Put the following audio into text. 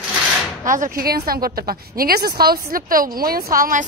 Házir kelgenińizdi hám kórip turıppan. Nege siz qáwipsizlikti moynıńızǵa almaysız?